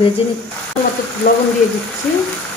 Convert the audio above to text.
ভেজে নিচ্ছি, মতো লবণ দিয়ে দিচ্ছি।